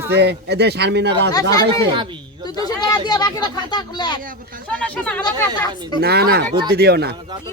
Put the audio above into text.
এদের শারমিনা রাজ রাজ আইছে। তুই 200 টাকা দিয়ে বাকিটা খাতা লেখ। না না, বুদ্ধি দিও না।